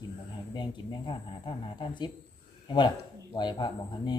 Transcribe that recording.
กินบ่ให้แบ่งกินแบ่งทาน หาทาน 5 ทาน 10 เห็นบ่ล่ะ ไหว้พระหม่องหั้นแน่